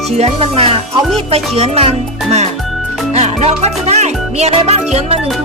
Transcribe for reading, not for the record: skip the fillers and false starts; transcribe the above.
เฉือนมันมา เอามีดไปเฉือนมันมา เราก็จะได้มีอะไรบ้างเฉือนมาหนึ่ง